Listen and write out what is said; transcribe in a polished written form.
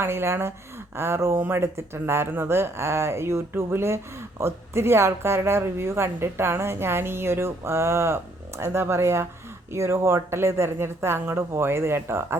ാണ് റൂം എടുത്തിട്ടുണ്ടായിരുന്നത്. യൂട്യൂബിൽ ഒത്തിരി ആൾക്കാരുടെ റിവ്യൂ കണ്ടിട്ടാണ് ഞാൻ ഈ ഒരു എന്താ പറയുക, ഈ ഒരു ഹോട്ടൽ തിരഞ്ഞെടുത്ത് അങ്ങോട്ട് പോയത് കേട്ടോ.